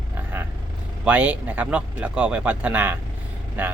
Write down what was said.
ไว้นะครับเนาะแล้วก็ไปพัฒนา นะ